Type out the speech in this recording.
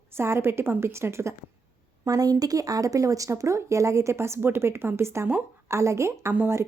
సార పెట్టి పంపించినట్లుగా. మన ఇంటికి ఆడపిల్ల వచ్చినప్పుడు ఎలాగైతే పసుపు బొట్టు పెట్టి పంపిస్తామో అలాగే అమ్మవారికి.